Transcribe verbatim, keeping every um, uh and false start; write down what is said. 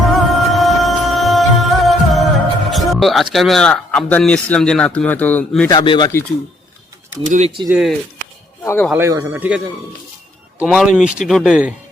তো আজকে আমি আর আবদার নিয়ে এসেছিলাম যে না, তুমি হয়তো মেটাবে বা কিছু। তুমি তো দেখছি যে আমাকে ভালোই বাসো না। ঠিক আছে, তোমার ওই মিষ্টি ঠোঁটে।